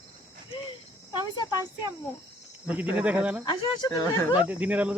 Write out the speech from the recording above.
আমি স্যার পারছি আম্মু। দেখি দিনে দেখা যায় না? আসো আসো, তুমি দেখো। দিনের আলো।